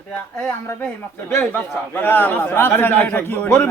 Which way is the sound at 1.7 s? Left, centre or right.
Left.